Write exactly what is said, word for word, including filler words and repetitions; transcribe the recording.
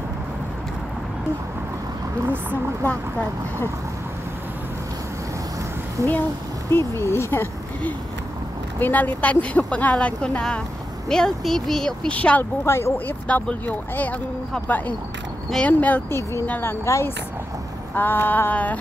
Bilis na maglakad. Mel T V. Pinalitan ko yung pangalan ko na Mel T V Official Buhay O F W. Eh, ang haba eh. Ngayon Mel T V na lang, guys. Ah... Uh,